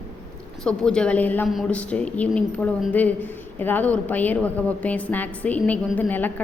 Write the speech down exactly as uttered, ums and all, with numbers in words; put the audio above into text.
So பூஜை வேலையெல்லாம் முடிச்சுட்டு ஈவினிங் போல் வந்து ஏதாவது ஒரு பயறு வகை வைப்பேன், ஸ்நாக்ஸு. இன்றைக்கி வந்து நிலக்கடலை.